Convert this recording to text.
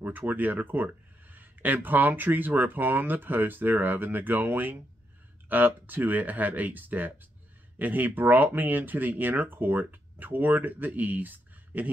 We're toward the outer court. And palm trees were upon the posts thereof, and the going up to it had 8 steps. And he brought me into the inner court toward the east, and he